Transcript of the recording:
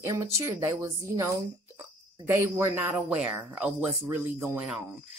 Immature. They was, you know, they were not aware of what's really going on.